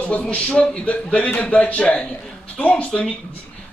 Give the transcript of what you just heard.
Возмущен и доведен до отчаяния в том, что.